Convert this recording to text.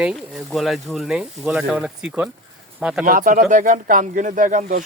নেই, গলায় ঝুল নেই, গলাটা অনেক চিকন, মাথাটা দেখান, কান গেনে দেখান।